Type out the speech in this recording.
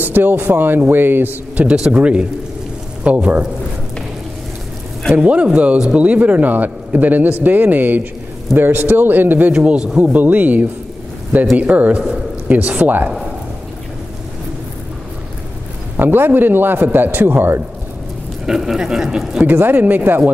Still find ways to disagree over. And one of those, believe it or not, that in this day and age, there are still individuals who believe that the earth is flat. I'm glad we didn't laugh at that too hard, because I didn't make that one.